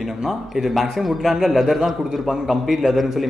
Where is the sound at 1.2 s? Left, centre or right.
Centre.